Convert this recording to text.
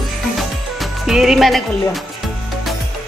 ये भी मैंने खोल लिया।